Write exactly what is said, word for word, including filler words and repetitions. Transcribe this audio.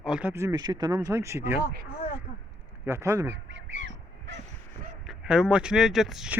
Altar, bizim eşek danamız hangisiydi ya? Aha, aha yatar. Yatar mı? He, makineye geç.